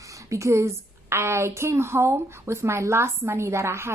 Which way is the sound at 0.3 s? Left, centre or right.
Right.